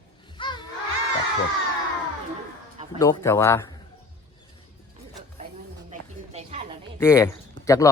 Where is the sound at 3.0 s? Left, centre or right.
Centre.